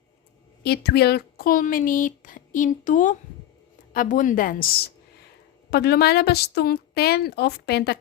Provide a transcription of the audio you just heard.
It will culminate into abundance. Pag lumalabas tong 10 of Pentacles,